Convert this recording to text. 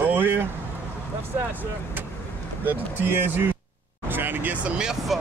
Over here? Left side, sir. That the TSU. Trying to get some info.